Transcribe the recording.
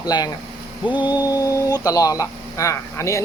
แรงอ่ะวูตลอดละอันนี้